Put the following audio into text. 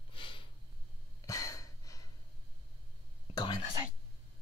ごめんなさい。